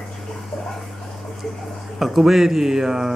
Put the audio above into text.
Ở câu B thì.